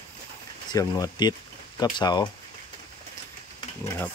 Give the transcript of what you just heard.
เชื่อมหนวดติดกับเสา นี่ครับ